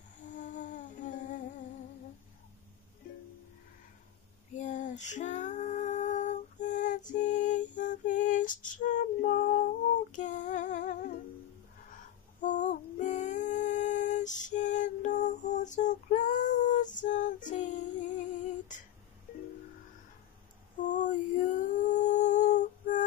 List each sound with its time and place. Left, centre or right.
0.2 s music: left
4.6 s female singing: left
7.1 s lullaby: left
11.9 s female singing: left
20.9 s humming: left